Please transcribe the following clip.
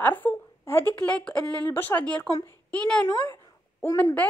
عرفوا هذيك البشرة ديالكم أين نوع، ومن بعد.